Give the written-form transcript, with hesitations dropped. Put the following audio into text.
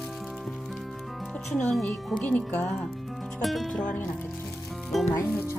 후추는 이 고기니까 후추가 좀 들어가는 게 낫겠지. 너무 많이 넣지.